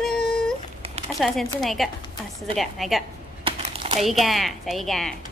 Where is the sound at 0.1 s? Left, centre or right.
Left.